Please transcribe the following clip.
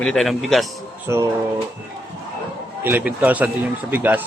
Bili tayo ng bigas. So, 11,000 din yung sa bigas.